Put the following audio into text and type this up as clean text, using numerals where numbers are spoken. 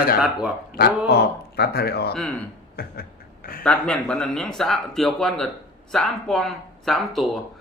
อาจารย์ ตัดออก ตัดออก ตัดให้ออก ตัดแม่นปานนั้นยังสาเที่ยวก่อนก็สามปองสามตัว